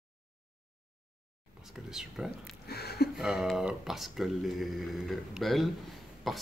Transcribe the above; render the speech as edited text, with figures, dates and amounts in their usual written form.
Parce qu'elle est super, parce qu'elle est belle, parce